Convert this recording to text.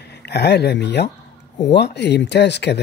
عالمية، ويمتاز كذلك.